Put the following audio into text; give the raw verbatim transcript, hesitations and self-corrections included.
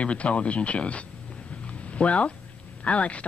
Favorite television shows? Well, I like